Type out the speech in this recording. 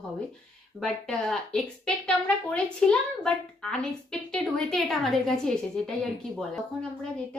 হবে। But expect আমরা করেছিলাম, বাট আনএক্সপেক্টেড ওয়েতে এটা আমাদের কাছে এসেছে, এটাই আর কি বলা। তখন আমরা যেটা